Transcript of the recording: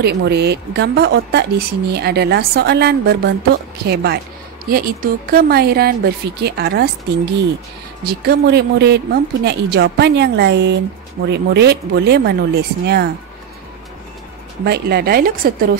Murid-murid, gambar otak di sini adalah soalan berbentuk KBAT, iaitu kemahiran berfikir aras tinggi. Jika murid-murid mempunyai jawapan yang lain, murid-murid boleh menulisnya. Baiklah, dialog seterusnya.